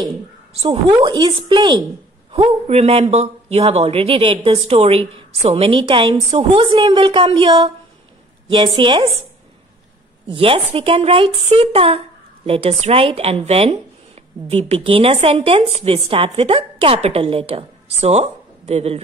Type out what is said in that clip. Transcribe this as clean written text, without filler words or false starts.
So who is playing? Who? Remember, you have already read the story so many times. So whose name will come here? Yes, yes. Yes, we can write Sita. Let us write, and when we begin a sentence, we start with a capital letter. So we will